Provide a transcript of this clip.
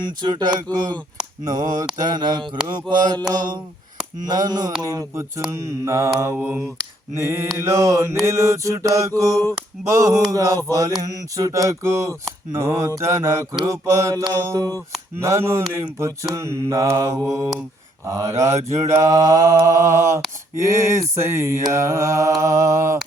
చుటకు నూతన కృపలో నన్ను నింపుచున్నావు. నీలో నిలుచుటకు, బహుగా ఫలించుటకు నూతన కృపలో నన్ను నింపుచున్నావు. ఆరాధ్యుడా యేసయ్యా.